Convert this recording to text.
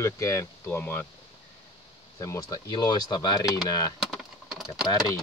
Kylkeen tuomaan semmoista iloista värinää ja.